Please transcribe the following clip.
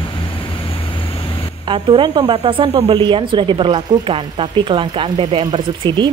Aturan pembatasan pembelian sudah diberlakukan, tapi kelangkaan BBM bersubsidi